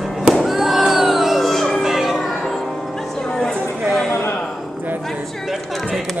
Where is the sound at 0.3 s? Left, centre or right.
Centre.